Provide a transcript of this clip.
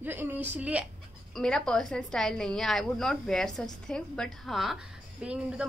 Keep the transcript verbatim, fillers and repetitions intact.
जो इनिशियली मेरा personal style नहीं है, I would not wear such things, but हाँ, being into the.